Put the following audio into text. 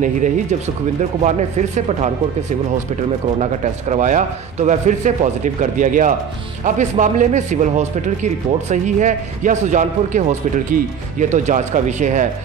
नहीं रही जब सुखविंदर कुमार ने फिर से पठानकोट के सिविल हॉस्पिटल में कोरोना का टेस्ट करवाया तो वह फिर से पॉजिटिव कर दिया गया। अब इस मामले में सिविल हॉस्पिटल की रिपोर्ट सही है या सुजानपुर के हॉस्पिटल की, यह तो जांच का विषय है।